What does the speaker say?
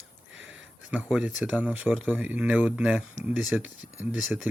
Знаходяться даного сорту не одне десятиліття.